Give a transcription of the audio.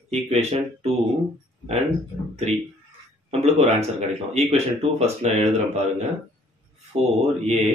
Equation 2 and 3 நம்மளுக்கு ஒரு answer கிடைக்கும். ஈக்குவேஷன் 2 ஃபர்ஸ்ட் நான் எழுதுறேன் பாருங்க. 4a.